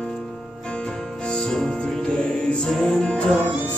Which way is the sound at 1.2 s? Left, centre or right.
Centre.